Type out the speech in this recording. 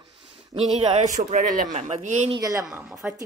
Vieni da sopra dalla mamma, vieni dalla mamma, fatti.